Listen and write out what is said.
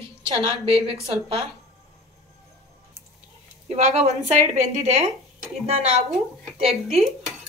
ಚೆನ್ನಾಗಿ ಬೇಯಬೇಕು ಸ್ವಲ್ಪ. ಇವಾಗ ಒಂದು ಸೈಡ್ ಬೆಂದಿದೆ, ಇದನ್ನ ನಾವು ತೆಗ್ದು.